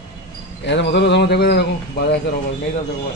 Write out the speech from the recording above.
ऐसे मसाला समोसा देखो देखो बाजार से रहो, मेरी तरफ देखो।